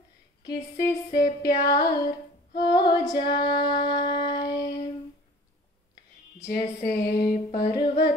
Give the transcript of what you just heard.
किसी से प्यार हो जाए। जैसे पर्वत।